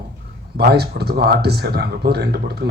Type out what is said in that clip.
Boys படத்துக்கும் artist தேடுறாங்க போது ரெண்டு படத்துக்கும்.